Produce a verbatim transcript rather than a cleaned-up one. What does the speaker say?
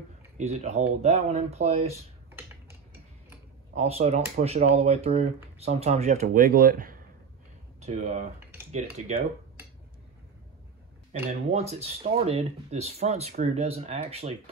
Use it to hold that one in place. Also, don't push it all the way through. Sometimes you have to wiggle it to uh, get it to go. And then once it's started, this front screw doesn't actually